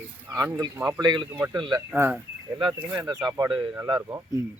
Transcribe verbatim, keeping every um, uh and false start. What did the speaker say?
ஆண்களுக்கு மாப்பிள்ளைகளுக்கு மட்டும் இல்லை, ஆ. எல்லாத்துக்குமே அந்த சாப்பாடு நல்லா இருக்கும். ம்.